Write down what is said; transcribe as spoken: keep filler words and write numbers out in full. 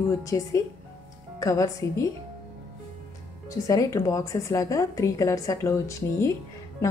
వచ్చేసి కవర్స్ ఇవి చూసారా, ఇట్లా బాక్సెస్ లాగా త్రీ కలర్స్ అట్లా వచ్చినాయి.